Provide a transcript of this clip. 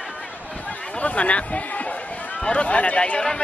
Murot na na. Murot na na dayon.